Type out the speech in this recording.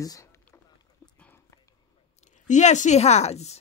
Yes, he has.